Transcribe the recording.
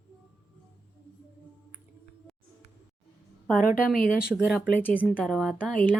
పరోటా మీద sugar apply చేసిన తర్వాత ఇలా.